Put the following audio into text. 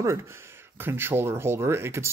controller holder. It could